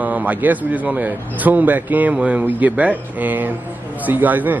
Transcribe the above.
I guess we're just going to tune back in when we get back and see you guys then.